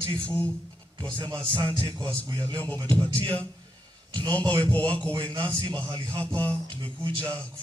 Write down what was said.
Mtakatifu, twasema asante kwa asubuhi ya leo ambayo umetupatia. Tunaomba uwepo wako uwe nasi mahali hapa. Tumekuja.